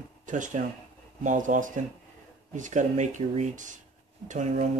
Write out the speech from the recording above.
Touchdown, Miles Austin. You just got to make your reads. Tony Romo.